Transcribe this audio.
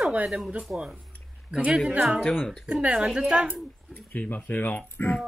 먹어야 돼, 무조건. 그게 진짜. 때문에 어떻게? 근데 완전 짬. 주지 마세요.